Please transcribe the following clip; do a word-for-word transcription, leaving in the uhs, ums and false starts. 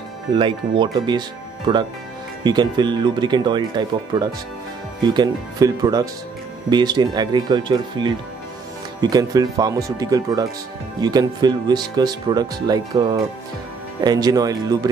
like water-based product. You can fill lubricant oil type of products. You can fill products based in agriculture field. You can fill pharmaceutical products. You can fill viscous products like, uh, engine oil, lubricant.